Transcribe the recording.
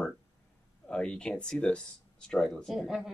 You can't see this astragalus.